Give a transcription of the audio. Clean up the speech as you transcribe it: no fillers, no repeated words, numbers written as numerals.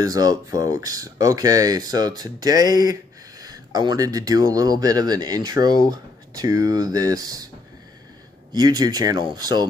Is up, folks? Okay, so today I wanted to do a little bit of an intro to this YouTube channel. So